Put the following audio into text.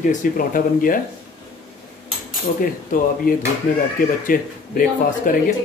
Tasty paratha बन गया है। ओके, तो अब ये धूप में बैठ के बच्चे ब्रेकफास्ट करेंगे।